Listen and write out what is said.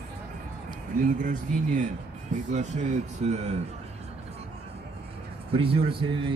Для награждения приглашаются призеры.